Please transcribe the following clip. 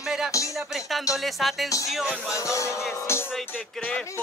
Primera fila prestándoles atención. En el 2016 te crees.